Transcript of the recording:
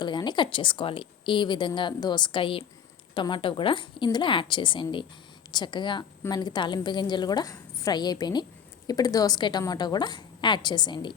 కానీ కట్ చేసుకోవాలి. ఈ విధంగా దోసకాయ టొమాటో కూడా ఇందులో యాడ్ చేసేయండి. చక్కగా మనకి తాలింపు గింజలు కూడా ఫ్రై అయిపోయినాయి. ఇప్పుడు దోసకాయ టొమాటో కూడా యాడ్ చేసేయండి.